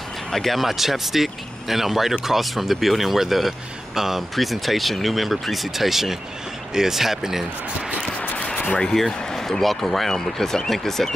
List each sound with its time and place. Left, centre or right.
0.3 s speech: centre
8.2 s a sound: left
8.9 s speech: centre